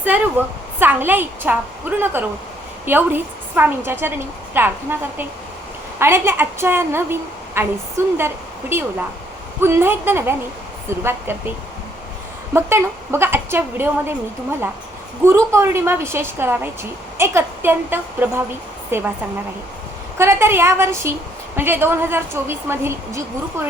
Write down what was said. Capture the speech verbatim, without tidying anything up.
सर्व चांगल्या इच्छा पूर्ण करो एवढीच स्वामींच्या चरणी प्रार्थना करते आणि आपल्या आजच्या या नवीन आणि सुंदर व्हिडिओला पुन्हा एकदा नव्याने सुरुवात करते. भक्तांनो, बघा, आजच्या व्हिडिओमध्ये मी तुम्हाला गुरुपौर्णिमा विशेष करावयाची एक अत्यंत प्रभावी सेवा सांगणार आहे. खरं तर यावर्षी म्हणजे दोन हजार चोवीसमधील जी गुरुपौर्णिमा.